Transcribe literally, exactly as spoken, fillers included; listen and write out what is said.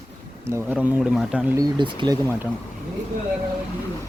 എന്താ വേറെ ഒന്നും കൂടി മാറ്റാനില്ല, ഈ ഡിസ്കിലേക്ക് മാറ്റണം.